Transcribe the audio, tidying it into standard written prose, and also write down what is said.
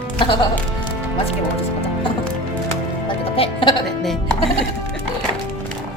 맛있게 먹어주실 거죠? 나 대답해. 네.